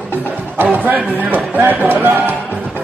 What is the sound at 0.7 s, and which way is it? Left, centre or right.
Speech, right.